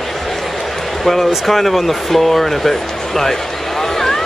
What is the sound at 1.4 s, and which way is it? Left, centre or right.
Speech, centre.